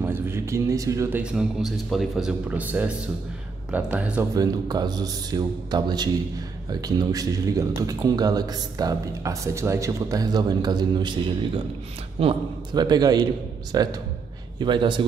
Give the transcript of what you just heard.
Mais um vídeo aqui. Nesse vídeo eu estou ensinando como vocês podem fazer o processo para estar resolvendo caso o seu tablet aqui não esteja ligando. Eu tô aqui com o Galaxy Tab A7 Lite, eu vou estar resolvendo caso ele não esteja ligando. Vamos lá, você vai pegar ele, certo? E vai estar segurando.